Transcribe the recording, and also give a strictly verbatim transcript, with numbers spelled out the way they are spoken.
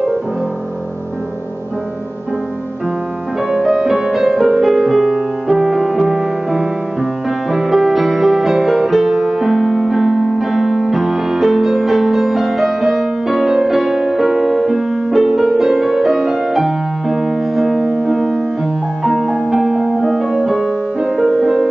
(no speech)